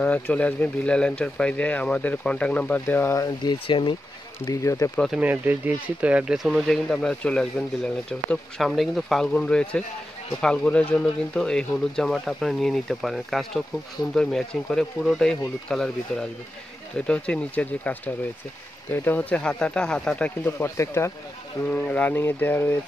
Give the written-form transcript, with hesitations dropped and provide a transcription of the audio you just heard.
চলে আসবেন বিলাল এন্টারপ্রাইজে। আমাদের কন্ট্যাক্ট নাম্বার দিয়েছি আমি ভিডিওতে, প্রথমে অ্যাড্রেস দিয়েছি, তো অ্যাড্রেস অনুযায়ী কিন্তু আপনারা চলে আসবেন বিলাল এন্টারপ্রাইজ। তো সামনে কিন্তু ফাল্গুন রয়েছে, তো ফাল্গুনের জন্য কিন্তু এই হলুদ জামাটা আপনারা নিয়ে নিতে পারেন। কাজটা খুব সুন্দর ম্যাচিং করে পুরোটাই হলুদ কালার ভিতরে আসবে। তো এটা হচ্ছে নিচের যে কাজটা রয়েছে। তো এটা হচ্ছে হাতাটা, হাতাটা কিন্তু প্রত্যেকটা রানিংয়ে দেওয়া রয়েছে।